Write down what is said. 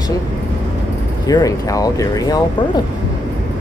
Here in Calgary, Alberta.